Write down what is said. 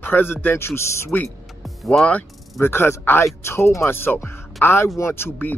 Presidential suite. Why? Because I told myself I want to be